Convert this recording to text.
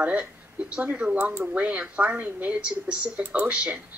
It. We plundered along the way and finally made it to the Pacific Ocean.